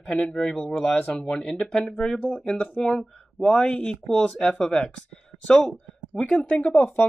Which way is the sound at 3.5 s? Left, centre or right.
Centre.